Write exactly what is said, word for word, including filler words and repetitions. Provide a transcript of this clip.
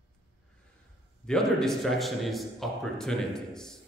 The other distraction is opportunities.